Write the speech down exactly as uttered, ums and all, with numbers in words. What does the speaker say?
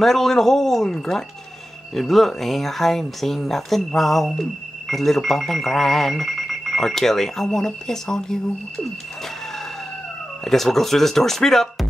Metal in a hole and grind. Look, I ain't seen nothing wrong with a little bump and grind. R. Kelly, I wanna piss on you. I guess we'll go through this door. Speed up!